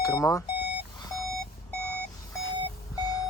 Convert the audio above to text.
Керма.